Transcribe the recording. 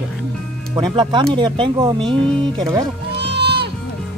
Por ejemplo, acá, mire, yo tengo mi, quiero ver.